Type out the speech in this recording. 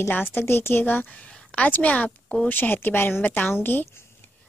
Last तक देखिएगा। आज मैं आपको शहद के बारे में बताऊंगी।